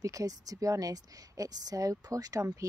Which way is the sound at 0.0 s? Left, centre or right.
Right.